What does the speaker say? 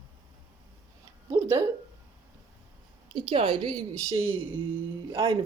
Burada iki ayrı şey aynı.